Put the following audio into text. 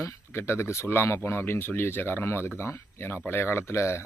கெட்டதுக்கு சொல்லாமல் போகணும் அப்படின்னு சொல்லி வச்ச காரணமும் அதுக்கு தான். ஏன்னா பழைய காலத்தில்.